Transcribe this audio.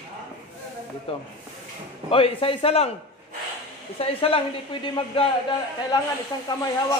Dito. Oy, isa-isa lang. Isa-isa lang, hindi pwede kailangan isang kamay hawak.